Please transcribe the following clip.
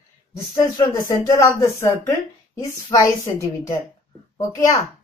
Distance from the center of the circle is 5 centimeter. Okay.